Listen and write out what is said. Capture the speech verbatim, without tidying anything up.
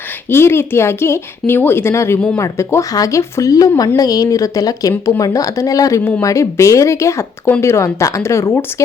ಈ ರೀತಿಯಾಗಿ ನೀವು ಇದನ್ನು ರಿಮೂವ್ ಮಾಡಬೇಕು. ಹಾಗೆ ಫುಲ್ಲು ಮಣ್ಣು ಏನಿರುತ್ತೆಲ್ಲ, ಕೆಂಪು ಮಣ್ಣು, ಅದನ್ನೆಲ್ಲ ರಿಮೂವ್ ಮಾಡಿ ಬೇರೆಗೆ ಹತ್ಕೊಂಡಿರೋ ಅಂತ, ಅಂದರೆ ರೂಟ್ಸ್ಗೆ.